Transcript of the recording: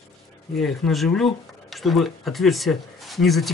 Я их наживлю, чтобы отверстие не затекло.